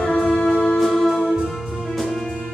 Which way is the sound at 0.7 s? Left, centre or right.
Centre.